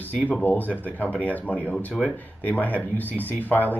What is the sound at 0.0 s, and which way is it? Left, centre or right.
Speech, left.